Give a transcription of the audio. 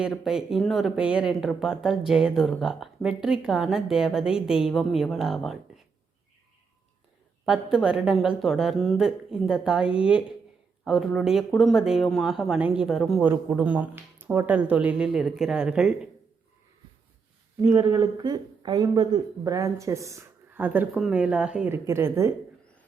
இன்னொரு பெயர் என்று பார்த்தால் ஜெயதுர்கா. வெற்றிக்கான தேவதை தெய்வம் இவளாவாள். 10 வருடங்கள் தொடர்ந்து இந்த தாயையே அவர்களுடைய குடும்ப தெய்வமாக வணங்கி வரும் ஒரு குடும்பம். ஹோட்டல் தொழிலில் இருக்கிறார்கள். இவர்களுக்கு 50 பிரான்ச்சஸ் அதற்கும் மேலாக இருக்கிறது.